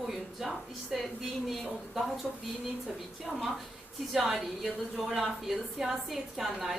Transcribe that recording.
Boyunca işte dini, daha çok dini tabii ki ama ticari ya da coğrafi ya da siyasi etkenlerle.